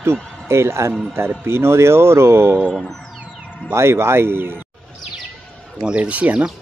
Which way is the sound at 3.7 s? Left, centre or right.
Right.